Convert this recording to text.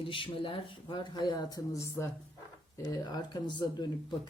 Gelişmeler var hayatınızda. Arkanıza dönüp bakın.